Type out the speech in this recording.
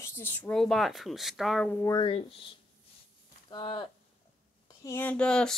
This robot from Star Wars. Got Panda,